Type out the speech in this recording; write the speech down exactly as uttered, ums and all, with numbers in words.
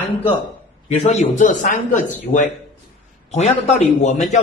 个，比如说有这三个极微。同样的道理，我们叫。